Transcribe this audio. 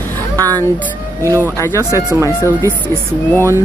And you know, I just said to myself, this is one